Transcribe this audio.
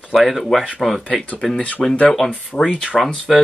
Player that West Brom have picked up in this window on free transfer.